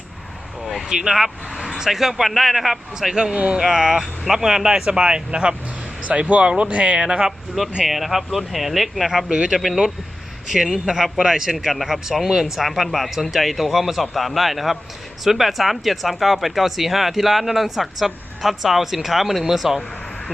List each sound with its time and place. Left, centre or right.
0.6 s vehicle: centre
0.9 s speech: centre
3.2 s speech: centre
3.6 s speech: centre
7.9 s speech: centre
9.3 s speech: centre
11.5 s speech: centre